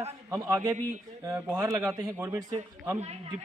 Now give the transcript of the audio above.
हम आगे भी गुहार लगाते हैं गवर्नमेंट से। हम।